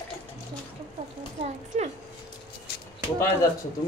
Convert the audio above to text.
কোথায় যাচ্ছ তুমি?